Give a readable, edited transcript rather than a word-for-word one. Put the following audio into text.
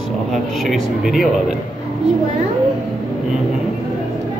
I'll have to show you some video of it. You will? Mm-hmm.